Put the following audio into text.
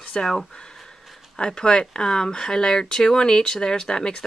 So I layered two on each. So there's that makes the